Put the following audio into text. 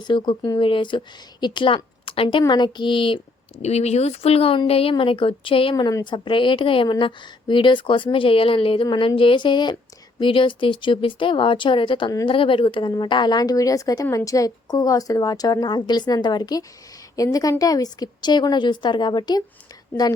Cooking videos ఇట్లా అంటే మనకి యూజ్ఫుల్గా ఉండేవి, మనకి వచ్చేవి. మనం సపరేట్గా ఏమన్నా వీడియోస్ కోసమే చేయాలని లేదు. మనం చేసేదే వీడియోస్ తీసి చూపిస్తే వాచ్ అవర్ అయితే తొందరగా పెరుగుతుంది అనమాట. అలాంటి వీడియోస్కి అయితే మంచిగా ఎక్కువగా వస్తుంది వాచ్ అవర్ నాకు తెలిసినంత వరకు. ఎందుకంటే అవి స్కిప్ చేయకుండా చూస్తారు కాబట్టి దానికి.